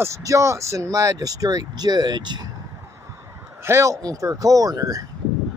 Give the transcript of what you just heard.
S. Johnson, Magistrate Judge. Helton for coroner.